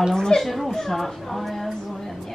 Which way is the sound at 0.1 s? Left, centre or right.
Left.